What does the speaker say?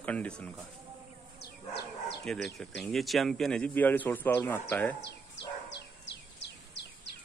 Condition का। ये देख सकते हैं, ये चैंपियन है जी, 42 हॉर्स पावर में आता है।